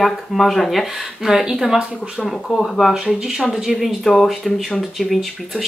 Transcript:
Jak marzenie. I te maski kosztują około chyba 69 do 79 p, coś.